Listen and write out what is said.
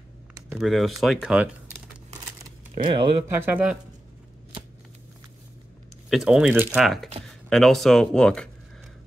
Like where there's a slight cut. Do any other packs have that? It's only this pack. And also, look.